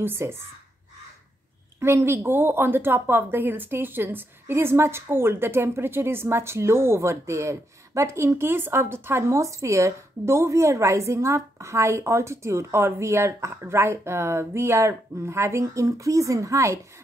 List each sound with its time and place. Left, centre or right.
0.0 s a woman's voice: right
1.8 s a woman's voice: right